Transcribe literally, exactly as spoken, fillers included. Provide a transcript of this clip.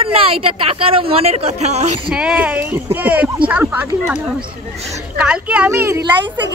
না, এটা কাকারও মনের কথা। হ্যাঁ, এই যে বিশাল পাগলি মানুষ। কালকে আমি রিলায়েন্সে।